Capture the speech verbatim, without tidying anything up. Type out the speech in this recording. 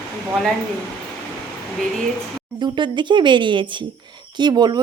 বলার নেই, বেরিয়েছি। দুটোর দিকে বেরিয়েছি, কি বলবো।